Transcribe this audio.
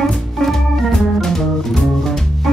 (no speech)